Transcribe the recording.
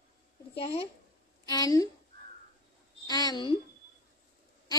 फिर क्या है? N M।